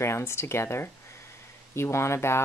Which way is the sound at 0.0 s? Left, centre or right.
Left.